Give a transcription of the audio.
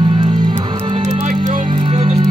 Uncle Mike, throw this.